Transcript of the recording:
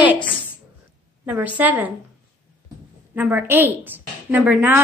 6. Number 7. Number 8. Number 9.